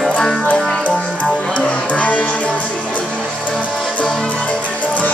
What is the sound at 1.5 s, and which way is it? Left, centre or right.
Music, left.